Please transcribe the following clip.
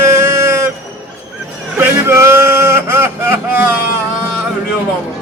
Benim ölüyorum ama.